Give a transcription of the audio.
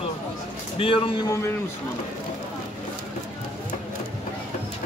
Bir yarım limon verir misin bana?